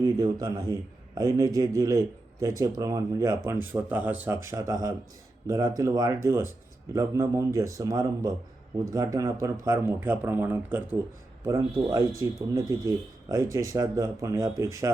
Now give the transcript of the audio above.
देवता नाही. आईने जे दिले त्याचे प्रमाण म्हणजे आपण स्वतः साक्षात आहात. घरातील वाढदिवस, लग्नमुंज समारंभ, उद्घाटन आपण फार मोठ्या प्रमाणात करतो, परंतु आईची पुण्यतिथी, आईचे श्राद्ध आपण यापेक्षा.